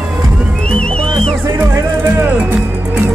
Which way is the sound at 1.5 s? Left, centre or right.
Right.